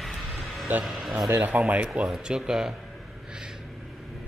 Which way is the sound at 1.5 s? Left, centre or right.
Right.